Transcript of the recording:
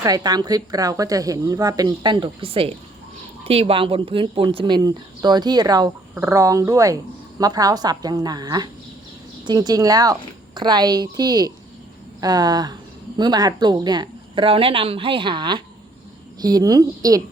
ใครตามคลิปเราก็จะเห็นว่าเป็นแป้นดกพิเศษ ที่วางบนพื้นปูนซีเมนต์โดยที่เรารองด้วยมะพร้าวสับอย่างหนา จริงๆแล้วใครที่ มือมาหัดปลูกเนี่ยเราแนะนำให้หา หินอิฐ